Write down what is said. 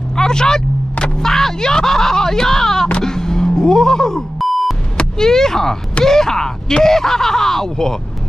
Komm schon! Ah, ja, ja! Wow. Ja, ja, ja! Wow.